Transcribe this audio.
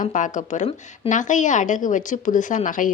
பார்க்க போகிறோம். நகையை அடகு வச்சு புதுசாக நகை.